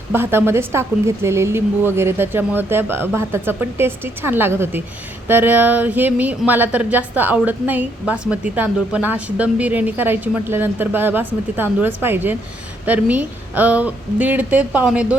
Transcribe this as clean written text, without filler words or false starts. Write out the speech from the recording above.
भातामध्येच टाकून घेतलेले लिंबू वगैरे, त्याच्यामुळं त्या भाताचा पण टेस्टी छान लागत होती. तर हे मला तर जास्त आवडत नाही बासमती तांदूळ, पण अशी दम बिर्याणी करायची म्हटल्यानंतर बासमती तांदूळच पाहिजे. तर मी 1.5 ते 1.75.